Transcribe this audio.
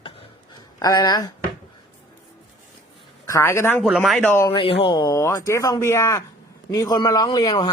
อะไรนะ ขายกระทั่งผลไม้ดองไงโอ้โห เจ๊ฟองเบียร์มีคนมาร้องเรียนเหรอฮะ